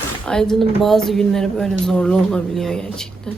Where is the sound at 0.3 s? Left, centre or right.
Centre.